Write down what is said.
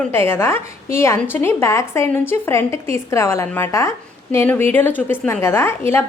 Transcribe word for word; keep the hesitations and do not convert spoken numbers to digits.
ఉంటాయి కదా, ఈ అంచుని బ్యాక్ సైడ్ నుంచి ఫ్రంట్కి తీసుకురావాలన్నమాట. నేను వీడియోలో చూపిస్తున్నాను కదా, ఇలా.